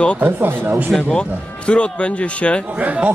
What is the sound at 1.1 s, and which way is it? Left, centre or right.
Speech, centre.